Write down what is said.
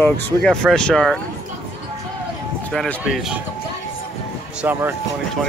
Folks, we got fresh art. It's Venice Beach, summer 2020.